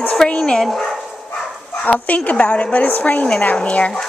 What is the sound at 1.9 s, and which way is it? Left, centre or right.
Speech, left.